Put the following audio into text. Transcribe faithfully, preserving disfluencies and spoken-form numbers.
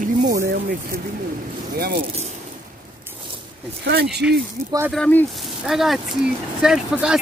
Il limone, ho messo il limone. Vediamo. Franci, inquadrami. Ragazzi, self.